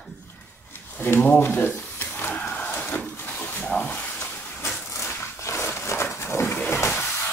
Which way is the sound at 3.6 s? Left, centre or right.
Left.